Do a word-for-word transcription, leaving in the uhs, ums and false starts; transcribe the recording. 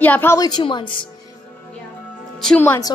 Yeah, probably two months. Yeah. Two months.